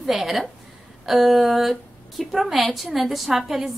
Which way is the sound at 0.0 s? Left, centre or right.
Centre.